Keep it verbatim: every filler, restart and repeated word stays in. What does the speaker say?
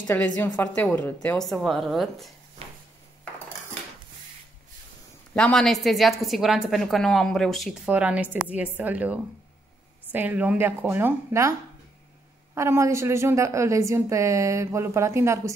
Niște leziuni foarte urâte, o să vă arăt. L-am anesteziat cu siguranță pentru că nu am reușit fără anestezie să-l să-l luăm de acolo, da? A rămas niște leziuni, leziuni pe vălul palatin, dar cu